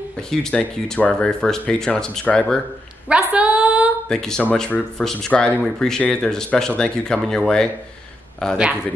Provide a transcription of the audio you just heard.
A huge thank you to our very first Patreon subscriber, Russell! Thank you so much for subscribing. We appreciate it. There's a special thank you coming your way. Thank you, Video.